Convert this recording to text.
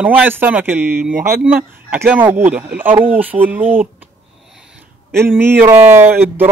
أنواع السمك المهاجمه هتلاقيها موجودة، القاروص واللوط، الميرة،